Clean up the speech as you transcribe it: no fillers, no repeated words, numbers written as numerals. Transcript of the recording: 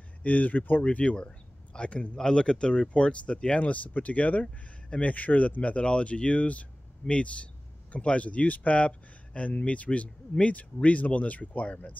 Is report reviewer. I look at the reports that the analysts have put together and make sure that the methodology used complies with USPAP and meets reasonableness requirements.